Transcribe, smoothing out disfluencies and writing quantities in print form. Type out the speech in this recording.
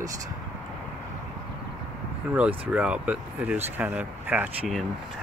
And really throughout, but it is kind of patchy and